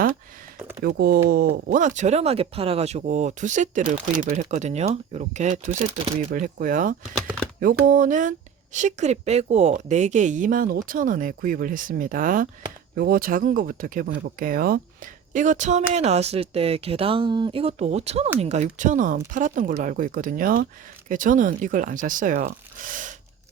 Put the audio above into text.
요거 워낙 저렴하게 팔아가지고 두 세트를 구입을 했거든요. 요렇게 두 세트 구입을 했고요. 요거는 시크릿 빼고 4개 25,000원에 구입을 했습니다. 요거 작은 거부터 개봉해 볼게요. 이거 처음에 나왔을 때 개당 이것도 5,000원인가 6,000원 팔았던 걸로 알고 있거든요. 저는 이걸 안 샀어요.